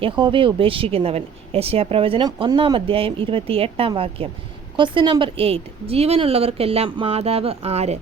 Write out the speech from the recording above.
യഹോവയെ ഉപേക്ഷിക്കുന്നവൻ. യെശയ്യാപ്രവചനം 1-ാം അധ്യായം 28-ാം വാക്യം. ക്വസ്റ്റ്യൻ നമ്പർ 8, ജീവനുള്ളവർക്കെല്ലാം മാതാവ് ആര്?